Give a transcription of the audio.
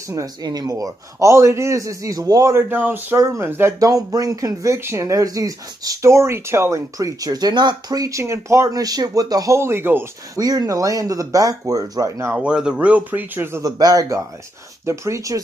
Anymore. All it is is these watered down sermons that don't bring conviction. There's these storytelling preachers. They're not preaching in partnership with the Holy Ghost. We are in the land of the backwards right now, where the real preachers are the bad guys. The preachers